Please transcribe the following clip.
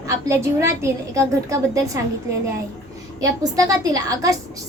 आपल्या जीवनातील एका घटकाबद्दल सांगितलेले आहे. या पुस्तकातील आकाश.